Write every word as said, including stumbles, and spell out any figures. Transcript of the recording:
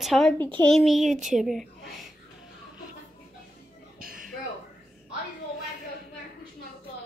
That's how I became a YouTuber. Bro, all these little white girls wearing Gucci clothes.